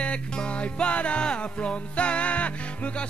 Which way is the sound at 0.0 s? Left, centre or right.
Centre.